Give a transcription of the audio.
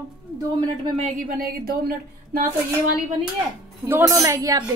2 minute में Maggi बनेगी, 2 minute ना तो ये वाली बनी है, दोनों मैगी आप।